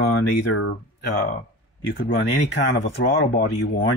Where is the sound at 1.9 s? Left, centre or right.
Left.